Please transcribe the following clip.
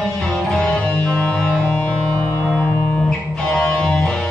(no speech)